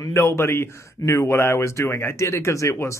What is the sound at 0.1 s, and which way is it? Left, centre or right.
Speech, left.